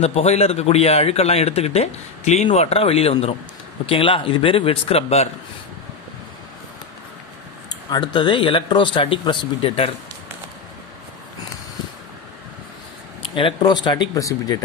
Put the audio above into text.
இந்த புகையில இருக்கக்கூடிய அழுக்கெல்லாம் எடுத்துக்கிட்டு க்ளீன் வாட்டராக வெளியில் வந்துடும். ஓகேங்களா? இது பேர் வெட் ஸ்க்ரப்பர். அடுத்தது electrostatic precipitator. Electrostatic precipitator.